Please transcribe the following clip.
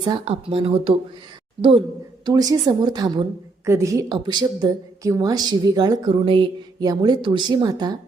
अपमान होतो. 2. तुळशीसमोर थांबून कधीही अपशब्द किंवा शिवीगाळ करू नये. यामुळे तुळशी माता.